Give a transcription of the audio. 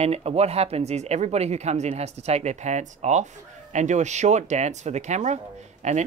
And what happens is everybody who comes in has to take their pants off and do a short dance for the camera. And then.